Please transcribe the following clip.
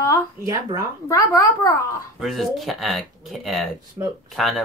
Yeah, brah. Bra, bra, bra. Versus Smokes. Kana.